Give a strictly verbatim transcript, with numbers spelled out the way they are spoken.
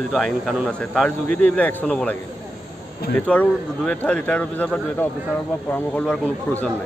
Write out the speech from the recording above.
যিটো আইন কানুন আছে, তাৰ যোগেদি এইবিলাক একশ্যন হ'ব লাগে। সেইটো আৰু দুই এটা ৰিটায়াৰ্ড অফিচাৰ বা দুই এটা অফিচাৰৰ পৰা পৰামৰ্শ লোৱাৰ কোনো প্ৰয়োজন নাই।